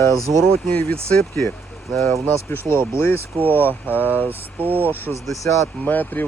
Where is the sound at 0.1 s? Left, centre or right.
Right.